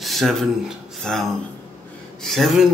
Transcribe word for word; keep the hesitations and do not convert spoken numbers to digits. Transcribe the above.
Seven thousand, seven.